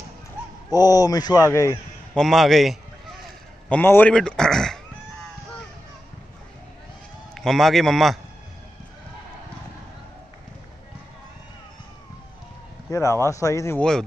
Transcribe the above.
ओ मिशु आ गई, मम्मा आ गई, मम्मा वो रही बेटू, मम्मा आ गई, मम्मा। यार आवाज़ तो आई थी, वो है।